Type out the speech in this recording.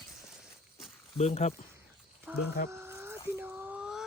เบิ้งครับ เบิ้งครับ พี่น้อ